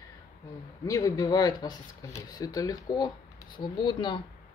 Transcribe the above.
Не выбивает вас из колеи. Все это легко, свободно.